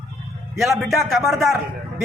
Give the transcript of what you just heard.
ఇలా బిడ్డ ఖబర్దార్.